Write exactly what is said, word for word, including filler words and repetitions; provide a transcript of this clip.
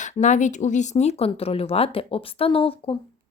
Навіть уві сні контролювати обстановку.